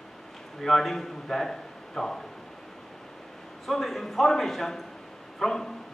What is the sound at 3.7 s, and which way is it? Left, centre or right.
A woman's voice, centre.